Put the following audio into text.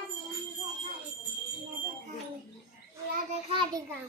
पूरा देखा दी।